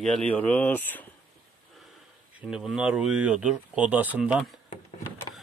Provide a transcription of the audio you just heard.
Geliyoruz. Şimdi bunlar uyuyordur odasından.